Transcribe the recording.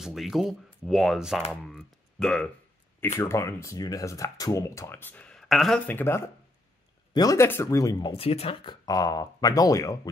Legal was the if your opponent's unit has attacked 2 or more times. And I had to think about it. The only decks that really multi-attack are Magnolia, which